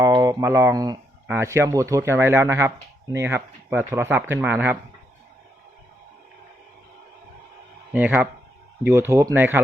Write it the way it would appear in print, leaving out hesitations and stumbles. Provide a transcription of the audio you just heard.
เรามาลองเชื่อมบลูทูธกันไว้แล้วนะครับ นี่ครับ เปิดโทรศัพท์ขึ้นมานะครับ นี่ครับ YouTube ในคา